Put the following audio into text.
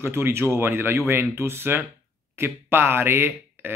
Giocatori giovani della Juventus che pare